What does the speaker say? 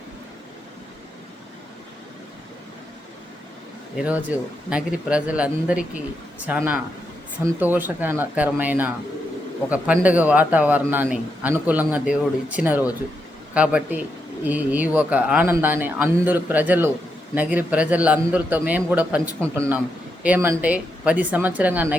ఈరోజు నగిరి ప్రజలందరికీ చాలా సంతోషకరమైన ఒక పండుగ వాతావరణాన్ని అనుకూలంగా దేవుడు ఇచ్చిన రోజు కాబట్టి ఈ ఒక ఆనందాన్ని అందరు ప్రజలు, నగిరి ప్రజలు అందరితో మేము కూడా పంచుకుంటున్నాం. ఏమంటే 10 సంవత్సరంగా.